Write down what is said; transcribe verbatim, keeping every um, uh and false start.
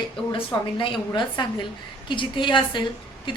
एवढं स्वामींना एवढंच सांगेल की जिथेही असेल तिथे.